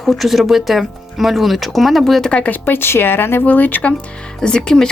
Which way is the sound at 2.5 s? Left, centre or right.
Left.